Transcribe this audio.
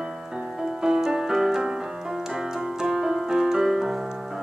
(no speech)